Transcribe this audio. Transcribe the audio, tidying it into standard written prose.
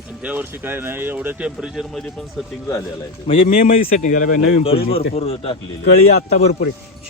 आणि त्या वर्षी काय नाही, एवढ्या टेम्परेचर मध्ये पण सेटिंग झालेलं आहे. म्हणजे मे मध्ये सेटिंग झाला पाहिजे नवीन कळी फुल. भरपूर टाकलेली. कळी आता भरपूर आहे.